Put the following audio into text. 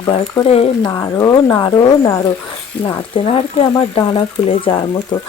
বার করে নাড়ো নাড়ো নাড়ো, নাড়তে নাড়তে আমার ডানা খুলে যাওয়ার মতো।